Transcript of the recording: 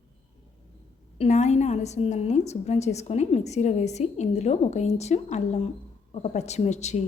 నానిన అలసందల్ని శుభ్రం చేసుకొని మిక్సీలో వేసి ఇందులో 1 ఇంచు అల్లం, ఒక పచ్చిమిర్చి.